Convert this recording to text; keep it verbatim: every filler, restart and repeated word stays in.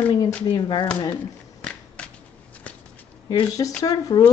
Coming into the environment. You're just sort of ruling.